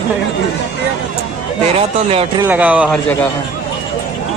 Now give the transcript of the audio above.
तेरा तो लॉटरी लगा हुआ हर जगह में।